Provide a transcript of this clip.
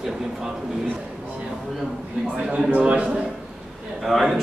Yapayım farklı bir şey yapayım. Hocam Revaçta. Yani aile.